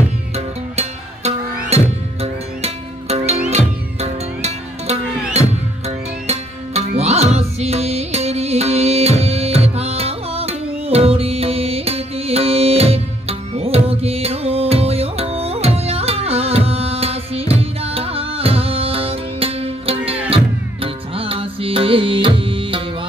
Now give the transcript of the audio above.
わしりたおりておきのよやしらんいちゃし。